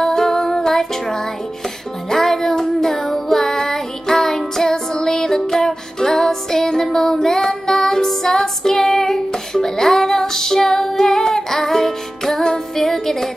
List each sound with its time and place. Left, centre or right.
0.0 s music: centre
2.5 s child singing: centre
4.6 s music: left